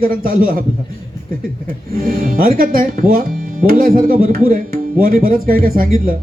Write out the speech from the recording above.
चालू आहे आपला. हरकत नाही बुवा, बोलायसारखं भरपूर आहे. बुवानी बरंच काय काय सांगितलं.